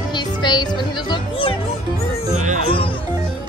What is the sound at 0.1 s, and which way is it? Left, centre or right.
Music, centre.